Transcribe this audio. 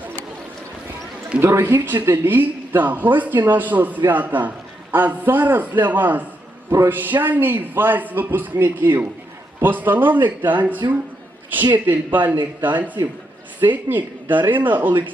Дорогі вчителі та гості нашого свята, а зараз для вас прощальний вальс випускників. Постановник танцю, вчитель бальних танців Ситнік Дарина Олексіївна.